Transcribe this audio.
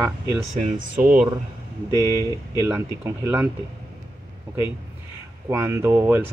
El sensor del anticongelante, ¿ok? Cuando el